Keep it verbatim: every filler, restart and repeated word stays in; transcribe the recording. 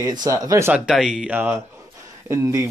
It's a very sad day uh, in the